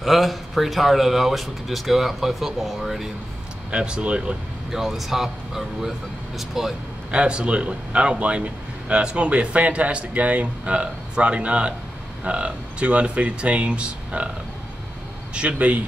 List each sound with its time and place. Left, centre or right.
0.0 s speech: centre
3.7 s a man's voice: centre
4.7 s speech: centre
7.1 s a man's voice: right
15.3 s a man's voice: right